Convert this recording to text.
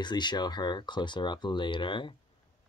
Show her closer up later.